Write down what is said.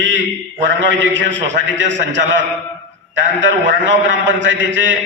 Varangaon education सोसायटीचे संचालक, त्यानंतर वरणगाव ग्रामपंचायतीचे.